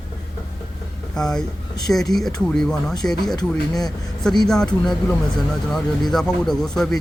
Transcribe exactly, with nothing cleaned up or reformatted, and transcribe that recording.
အာရှယ်ထီးအထူတွေပေါ့နော်ရှယ်ထီးအထူတွေနဲ့စတီးသားအထူနဲ့ပြုလုပ်မယ်ဆိုရင်တော့ကျွန်တော်တို့လေဆာဖောက်ဖို့အတွက်ကိုဆွဲပေး။